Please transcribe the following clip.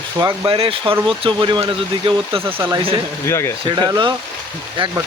সোহাগ বাইরে সর্বোচ্চ পরিমাণে যদি কেউ অত্যাচার চালাইছে বিভাগে, সেটা হলো এক।